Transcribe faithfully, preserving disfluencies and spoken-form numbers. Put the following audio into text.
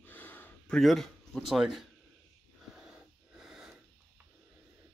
Pretty good. Looks like